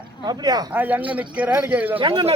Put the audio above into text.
அப்படியா? எங்க நிக்கிறேன்னு கேக்குது. எங்க?